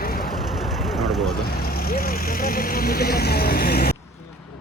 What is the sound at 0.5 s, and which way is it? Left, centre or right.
Vehicle, centre.